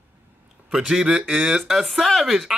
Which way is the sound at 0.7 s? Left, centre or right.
Centre.